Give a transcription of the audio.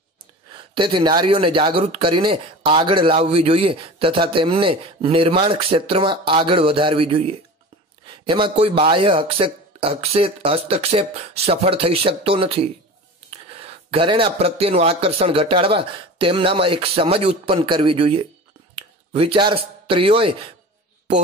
તેથી નારીઓને જાગૃત કરીને આગળ લાવવી જોઈએ તથા તેમને નિર્માણ ક્ષેત્રમાં આગળ વધારવી જોઈએ. એમાં કોઈ બાહ્ય હસ્તક્ષેપ સફળ થઈ શકતો નથી. ઘરેણા પ્રત્યેનું આકર્ષણ ઘટાડવા તેમનામાં એક સમજ ઉત્પન્ન કરવી જોઈએ. વિચાર સ્ત્રીઓએ.